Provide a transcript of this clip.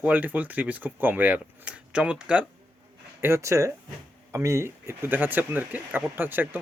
কোয়ালিটিফুল three piece খুব কম rare, চমৎকার। এ হচ্ছে, আমি একটু দেখাচ্ছি আপনাদেরকে, কাপড়টা হচ্ছে একদম।